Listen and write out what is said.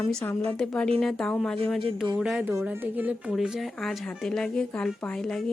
আমি সামলাতে পারি না, তাও মাঝে মাঝে দৌড়ায়, দৌড়াতে গেলে পড়ে যায়, আজ হাতে লাগে কাল পায়ে লাগে।